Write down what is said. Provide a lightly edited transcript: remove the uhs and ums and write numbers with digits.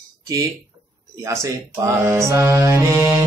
कि यहाँ से पा सा रे।